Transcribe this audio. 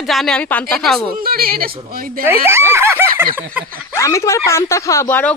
জানে আমি পান্তা খাবো। আমি তোমার পান্তা খাওয়াবো আর ও।